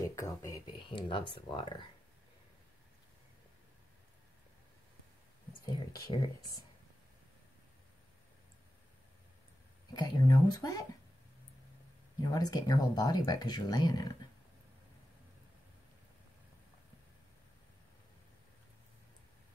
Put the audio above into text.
You go, baby. He loves the water. He's very curious. You got your nose wet? You know what? It's getting your whole body wet because you're laying in it.